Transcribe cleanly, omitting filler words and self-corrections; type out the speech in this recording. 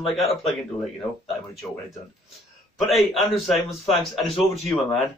Like that to plug into, like, you know. I'm only joking, I don't. But hey, Andrew Symons, thanks, and it's over to you, my man.